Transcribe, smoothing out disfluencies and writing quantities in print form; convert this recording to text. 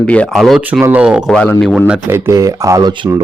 ఆలోచనలో ఒకవేళ నీవు ఉన్నట్లయితే ఆలోచనలు.